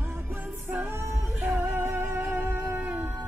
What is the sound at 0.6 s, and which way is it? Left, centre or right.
Music, right.